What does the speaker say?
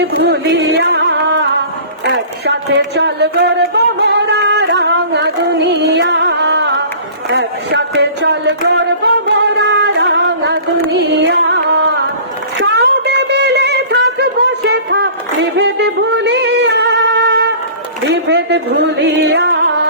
ভুলিয়া, একসাথে চল গড়ব মোরা রাঙা দুনিয়া, একসাথে চল গড়ব মোরা রাঙা দুনিয়া। সবে মিলে থাকবো সেথা বিভেদ ভুলিয়া, বিভেদ ভুলিয়া।